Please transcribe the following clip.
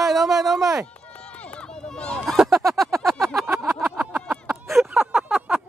どんまいどんまい。